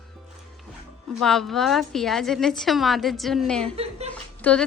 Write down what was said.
বাবা পেঁয়াজ এনেছে মাদের জন্যে। তোদের।